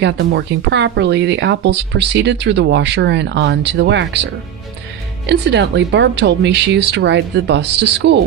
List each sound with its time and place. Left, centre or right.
0.0 s speech: right
5.2 s speech: right